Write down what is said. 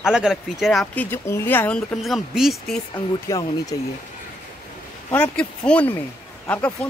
अलग अलग फीचर है। आपकी जो उंगलियां हैं उनमें कम से कम 20-30 अंगूठियां होनी चाहिए। और आपके फ़ोन में, आपका फ़ोन।